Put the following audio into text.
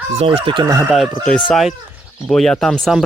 Знову ж таки нагадаю про той сайт, бо я там сам.